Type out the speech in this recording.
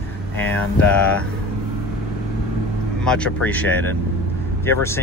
And much appreciated. You ever see